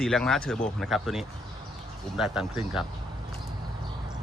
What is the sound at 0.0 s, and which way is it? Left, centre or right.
Speech, centre.